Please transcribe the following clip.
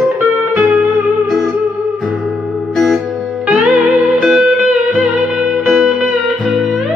(no speech)